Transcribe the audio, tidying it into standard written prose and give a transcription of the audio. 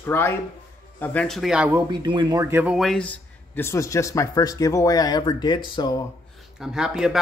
Subscribe. Eventually, I will be doing more giveaways. This was just my first giveaway I ever did, so I'm happy about.